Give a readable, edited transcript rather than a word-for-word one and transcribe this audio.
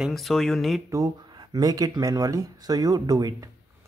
So you need to make it manually, so you do it.